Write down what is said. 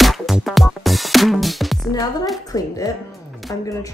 So now that I've cleaned it, I'm gonna